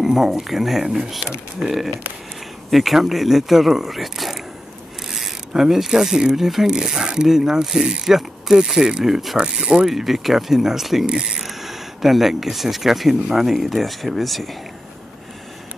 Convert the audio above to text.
Magen här nu så att det kan bli lite rörigt. Men vi ska se hur det fungerar. Linan ser jättetrevlig ut faktiskt. Oj, vilka fina slingor den lägger sig. Ska filma ner det ska vi se.